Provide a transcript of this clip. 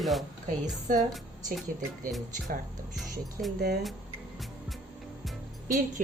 Kilo kayısı, çekirdeklerini çıkarttım şu şekilde. 1 kilo.